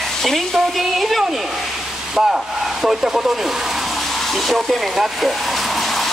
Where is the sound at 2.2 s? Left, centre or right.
Centre.